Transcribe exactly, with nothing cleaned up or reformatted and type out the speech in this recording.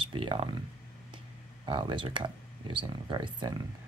Be um, uh, laser cut using very thin.